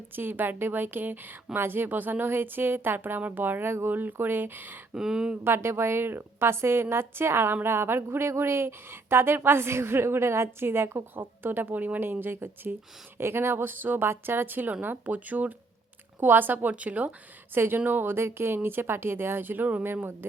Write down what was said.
Birthday বয়কে মাঝে বসানো হয়েছে, তারপরে আমার বররা গোল করে বার্থডে বয়ের পাশে নাচছে, আর আমরা আবার ঘুরে ঘুরে তাদের পাশে ঘুরে ঘুরে নাচছি। দেখো কতটা পরিমাণে এনজয় করছি। এখানে অবশ্য বাচ্চারা ছিল না, প্রচুর কুয়াশা পড়ছিল, সেই জন্য ওদেরকে নিচে পাঠিয়ে দেওয়া হয়েছিল রুমের মধ্যে।